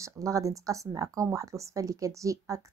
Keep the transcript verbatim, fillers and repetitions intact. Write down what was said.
شاء الله غادي نتقاسم معكم واحد الوصفة اللي كتجي.